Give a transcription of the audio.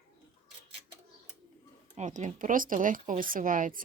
От він просто легко висувається.